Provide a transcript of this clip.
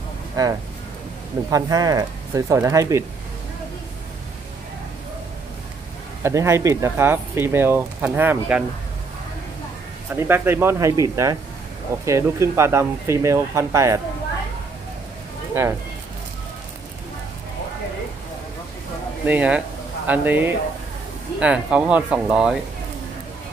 1,500สวยๆนะไฮบริด อันนี้ไฮบริดนะครับ female 1,500เหมือนกัน อันนี้ Black Diamond hybrid นะ โอเค ลูกครึ่งปลาดำ female 1,800นี่ฮะ อันนี้ flower horn 200